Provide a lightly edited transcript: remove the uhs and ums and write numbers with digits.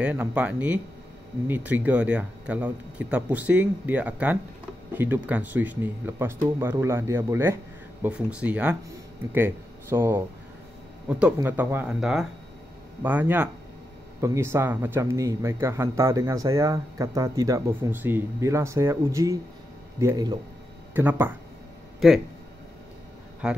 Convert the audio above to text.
Nampak ni, ini trigger dia. Kalau kita pusing, dia akan hidupkan switch ni. Lepas tu barulah dia boleh berfungsi ya. Okey, so untuk pengetahuan anda, banyak pengisar macam ni mereka hantar dengan saya kata tidak berfungsi. Bila saya uji, dia elok. Kenapa? Okey. Hari